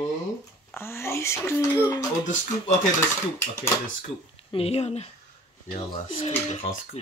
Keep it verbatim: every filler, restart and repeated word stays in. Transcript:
Ice cream. Oh, the scoop. Okay, the scoop. Okay, the scoop. Yalla. Yalla, scoop. The scoop.